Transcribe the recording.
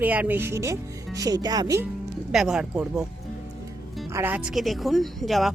Sprayer মেশিনে, সেইটা আমি ব্যবহার করব। আর আজকে দেখুন জবা।